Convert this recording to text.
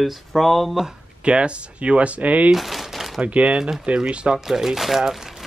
Is from Guess USA. Again, they restocked the ASAP.